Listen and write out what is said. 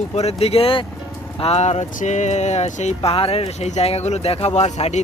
উপরের দিকে, আর হচ্ছে সেই পাহাড়ের সেই জায়গাগুলো দেখাবো। আর সাইডে।